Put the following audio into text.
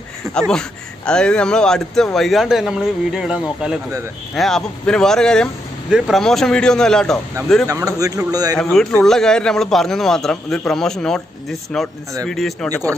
അപ്പോൾ അതായത് നമ്മൾ അടുത്ത വൈകാണ്ട് തന്നെ നമ്മൾ വീഡിയോ ഇടാൻ നോക്കാലോ. അപ്പോൾ പിന്നെ വേറെ കാര്യം, ഇതൊരു പ്രൊമോഷൻ വീഡിയോ ഒന്നും അല്ല കേട്ടോ. ഇതൊരു നമ്മുടെ വീട്ടിലുള്ള കാര്യം നമ്മൾ പറഞ്ഞെന്ന് മാത്രം. ഇതൊരു promotion, not this video is not.